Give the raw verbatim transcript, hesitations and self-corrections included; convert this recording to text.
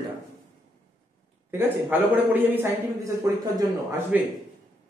ঠিক আছে, ভালো করে পড়ে যাবি, সাইন্টিফিক রিসার্চ পরীক্ষার জন্য আসবে।